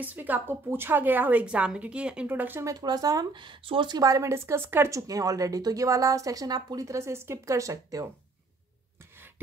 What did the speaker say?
Specific आपको पूछा गया हो एग्जाम में, क्योंकि इंट्रोडक्शन में थोड़ा सा हम सोर्स के बारे में डिस्कस कर चुके हैं ऑलरेडी, तो ये वाला सेक्शन आप पूरी तरह से स्किप कर सकते हो।